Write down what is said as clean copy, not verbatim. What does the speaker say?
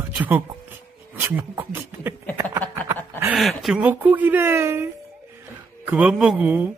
주먹고기. 주먹고기래. 주먹고기래. 그만 먹어.